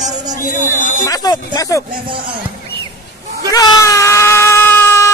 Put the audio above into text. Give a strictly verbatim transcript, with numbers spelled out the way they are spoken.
Masuk, masuk. Gol!